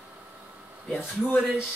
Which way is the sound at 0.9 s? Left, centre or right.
Left.